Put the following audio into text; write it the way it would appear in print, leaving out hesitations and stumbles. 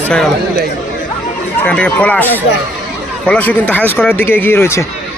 হয়ে গেল। সেখান থেকে পলাশও কিন্তু হাইস্ট করার দিকে এগিয়ে রয়েছে।